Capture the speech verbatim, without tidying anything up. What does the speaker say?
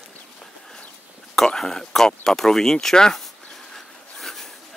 Co- Coppa Provincia.